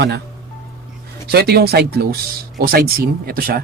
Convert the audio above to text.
Na. So, ito yung side close o side seam. Ito siya.